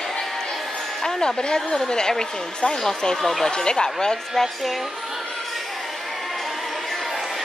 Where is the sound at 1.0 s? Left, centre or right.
Centre.